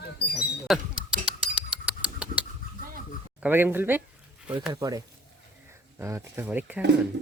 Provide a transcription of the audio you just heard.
কবে গেম খেলবে? পরীক্ষার পরে। আচ্ছা, পরীক্ষা এখন।